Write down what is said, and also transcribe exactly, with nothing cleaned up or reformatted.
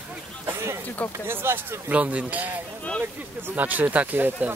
Tylko Blondynki. Znaczy takie te.